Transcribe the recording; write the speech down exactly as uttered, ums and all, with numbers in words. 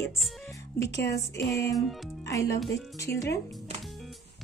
Because um, I love the children.